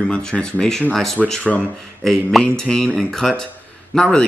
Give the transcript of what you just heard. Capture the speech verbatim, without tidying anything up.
Month transformation. I switched from a maintain and cut, not really.